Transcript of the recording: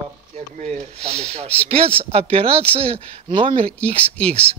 Як ми саме краще. Спецоперация номер XX.